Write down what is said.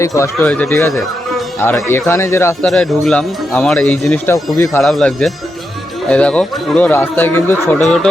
কষ্ট হয়েছে, ঠিক আছে। আর এখানে যে রাস্তাটায় ঢুকলাম, আমার এই জিনিসটাও খুবই খারাপ লাগছে। এই দেখো পুরো রাস্তায় কিন্তু ছোট ছোট।